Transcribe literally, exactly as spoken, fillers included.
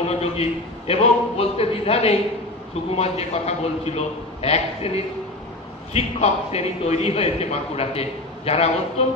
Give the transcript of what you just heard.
মনোযোগী এবং বলতে দ্বিধা নেই, সুকুমার যে কথা বলছিল, এক শ্রেণীর শিক্ষক শ্রেণী তৈরি হয়েছে বাঁকুড়াতে, যারা অত্যন্ত।